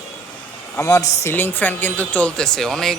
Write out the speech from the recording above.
আমার ceiling fan কিন্তু চলতেছে অনেক।